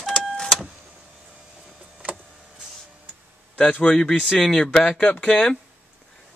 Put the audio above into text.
That's where you'll be seeing your backup cam.